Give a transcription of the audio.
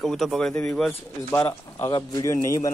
कबूतर पकड़े थे व्यूअर्स। इस बार अगर वीडियो नहीं बना।